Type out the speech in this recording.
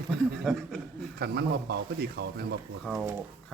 คันมันบ่เป่าก็ดีเขาแม่นบ่ปู เขา